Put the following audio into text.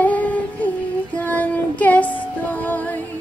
Digan que estoy.